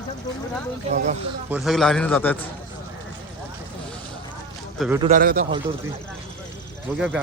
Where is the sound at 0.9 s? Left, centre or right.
Right.